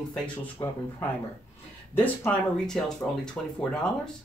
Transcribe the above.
Facial Scrub and Primer. This primer retails for only $24.